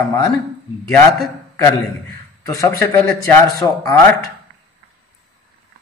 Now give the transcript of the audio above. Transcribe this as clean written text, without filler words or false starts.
मान ज्ञात कर लेंगे। तो सबसे पहले 408।